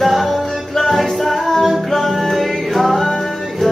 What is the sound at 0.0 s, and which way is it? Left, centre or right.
Music, centre.